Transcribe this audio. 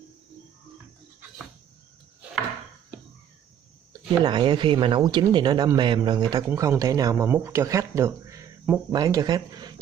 Với lại khi mà nấu chín thì nó đã mềm rồi, người ta cũng không thể nào mà múc cho khách được, múc bán cho khách.